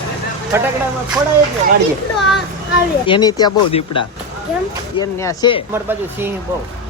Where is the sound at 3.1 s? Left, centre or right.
Centre.